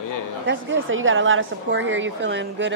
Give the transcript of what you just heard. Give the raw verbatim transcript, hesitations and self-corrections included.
Yeah. That's good. So you got a lot of support here. You're feeling good.